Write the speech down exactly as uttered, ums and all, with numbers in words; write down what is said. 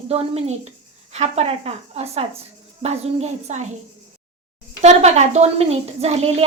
दोन मिनिट हा पराठा असाच भाजून घ्यायचा आहे. तर बघा, दोन मिनिट झालेले.